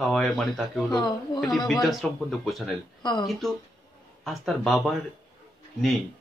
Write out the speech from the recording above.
খাওয়ায় মানে তাকে হলো একটি বৃদ্ধাশ্রম পর্যন্ত পৌঁছালেন, কিন্তু আজ তার বাবার নেই।